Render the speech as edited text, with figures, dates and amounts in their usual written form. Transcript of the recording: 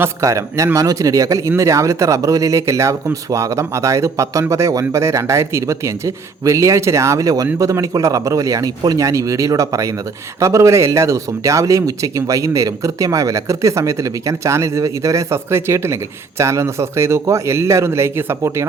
നമസ്കാരം, ഞാൻ മനോജ് നെടിയാക്കൽ. ഇന്ന് രാവിലത്തെ റബ്ബർ വിലയിലേക്ക് എല്ലാവർക്കും സ്വാഗതം. അതായത് 19/9/2025 വെള്ളിയാഴ്ച രാവിലെ 9 മണിക്കുള്ള റബ്ബർ വിലയാണ് ഇപ്പോൾ ഞാൻ ഈ വീഡിയോയിലൂടെ പറയുന്നത്. റബ്ബർ വില എല്ലാ ദിവസവും രാവിലെയും ഉച്ചയ്ക്കും വൈകുന്നേരവും കൃത്യമായ വില കൃത്യസമയത്ത് ലഭിക്കാൻ ചാനൽ ഇതുവരെ സബ്സ്ക്രൈബ് ചെയ്തിട്ടില്ലെങ്കിൽ ചാനൽ ഒന്ന് സബ്സ്ക്രൈബ് ചെയ്ത് നോക്കുക. എല്ലാവരും ഒന്ന് ലൈക്ക് ചെയ്ത് സപ്പോർട്ട് ചെയ്യണം.